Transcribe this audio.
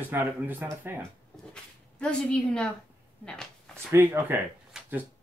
Just not a fan. Those of you who know, know. Okay, just.